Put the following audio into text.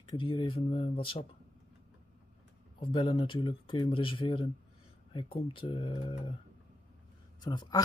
Je kunt hier even WhatsApp of bellen natuurlijk. Kun je hem reserveren. Hij komt vanaf